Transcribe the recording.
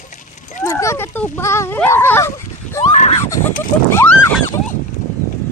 มันก็กระตุกบ้างนะคะ